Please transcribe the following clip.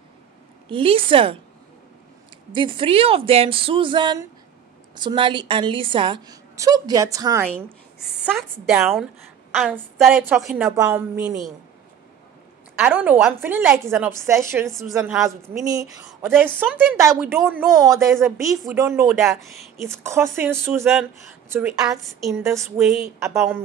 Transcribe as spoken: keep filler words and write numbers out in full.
Lisa. The three of them, Susan, Sonali, and Lisa, took their time, sat down, and started talking about Minnie. I don't know. I'm feeling like it's an obsession Susan has with Minnie, or there's something that we don't know, or there's a beef we don't know that is causing Susan to react in this way about